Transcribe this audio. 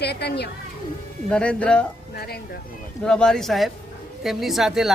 ચૈતન્ય નરેન્દ્ર નરેન્દ્ર રબારી સાહેબ, તેમની સાથે.